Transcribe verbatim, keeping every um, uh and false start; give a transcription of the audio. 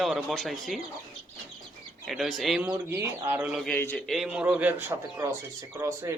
ওরা বসাইছি। এটা হচ্ছে এই মুরগি আর হলো গিয়ে এই যে এই মোরগের সাথে ক্রস হয়েছে, ক্রস হয়ে।